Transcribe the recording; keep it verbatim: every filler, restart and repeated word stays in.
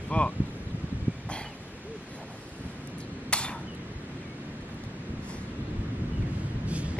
Fuck.